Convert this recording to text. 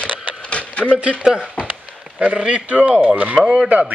Nej men titta! En ritualmördad.